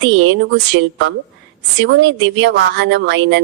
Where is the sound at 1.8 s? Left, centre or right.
Right.